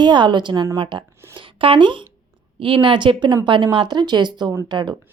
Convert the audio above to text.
ఆలోచన అన్నమాట. కానీ ఈయన చెప్పిన పని మాత్రం చేస్తూ ఉంటాడు.